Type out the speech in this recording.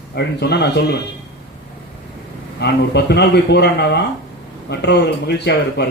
அப்படின்னு சொன்னா நான் சொல்லுவேன். நான் ஒரு 10 நாள் போய் போராடினாதான் மற்றவர்கள் மகிழ்ச்சியாக இருப்பார்கள்.